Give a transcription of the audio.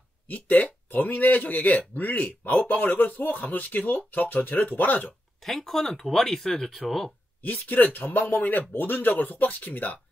이때 범위 내의 적에게 물리, 마법 방어력을 소호 감소시킨 후 적 전체를 도발하죠. 탱커는 도발이 있어야 좋죠. 이 스킬은 전방 범위 내 모든 적을 속박시킵니다.